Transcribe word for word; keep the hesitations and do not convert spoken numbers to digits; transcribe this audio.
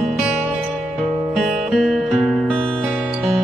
(no speech)